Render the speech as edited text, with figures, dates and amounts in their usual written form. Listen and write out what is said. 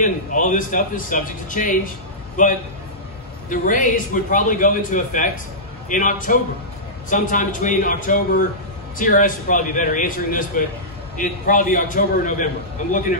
Again, all this stuff is subject to change, but the raise would probably go into effect in October, sometime between October. TRS would probably be better answering this, but it'd probably be October or November. I'm looking at